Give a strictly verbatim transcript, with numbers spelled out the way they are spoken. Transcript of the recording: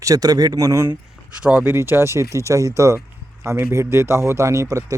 क्षेत्रभेट म्हणून स्ट्रॉबेरीच्या शेतीच्या इथं आम्ही भेट देत आहोत आणि प्रत्यक्ष.